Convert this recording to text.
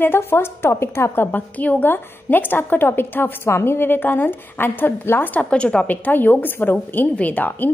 था first topic था आपका भक्ति योगा, नेक्स्ट आपका टॉपिक था Swami Vivekananda and third last आपका जो टॉपिक था योग स्वरूप इन वेदा। इन।